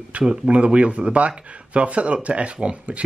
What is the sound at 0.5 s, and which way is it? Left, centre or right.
Speech, right.